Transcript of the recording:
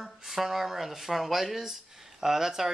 Front armor and the front wedges. That's already